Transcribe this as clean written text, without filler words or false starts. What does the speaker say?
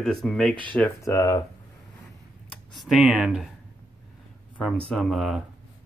This makeshift stand from some